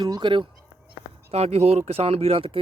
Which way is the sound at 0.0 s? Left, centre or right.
Right.